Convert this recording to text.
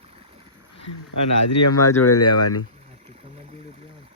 અને હાજરી અમારા જોડે લેવાની.